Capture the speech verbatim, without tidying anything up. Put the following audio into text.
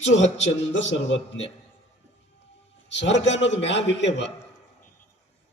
ಹಚ್ಚಂದ ಸರ್ವಜ್ಞ. ಸ್ವರ್ಗ ಅನ್ನೋದು ಮ್ಯಾಲ ಇಲ್ಲೇವ.